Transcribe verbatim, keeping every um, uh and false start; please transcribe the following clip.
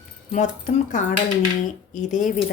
మొత్తం కాడల్ని ఇదే విధంగా.